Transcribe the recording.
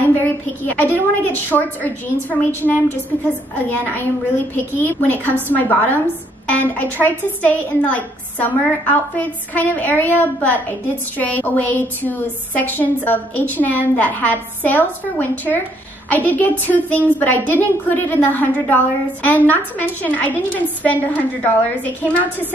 I'm very picky. I didn't want to get shorts or jeans from H&M just because, again, I am really picky when it comes to my bottoms. And I tried to stay in the like summer outfits kind of area, but I did stray away to sections of H&M that had sales for winter. I did get two things, but I didn't include it in the $100. And not to mention, I didn't even spend $100. It came out to